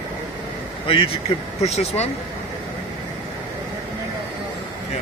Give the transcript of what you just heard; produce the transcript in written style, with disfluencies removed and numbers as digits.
Oh, you could push this one?